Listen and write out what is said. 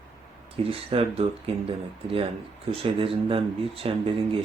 Kirişler dörtgeni demektir. Yani köşelerinden bir çemberin.